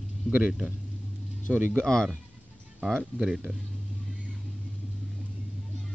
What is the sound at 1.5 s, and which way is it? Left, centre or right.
Speech, right.